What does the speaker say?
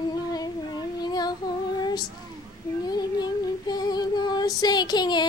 Riding a horse, horse, king.